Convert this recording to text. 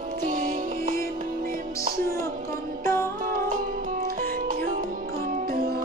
Kỷ niệm xưa còn đó, những con đường.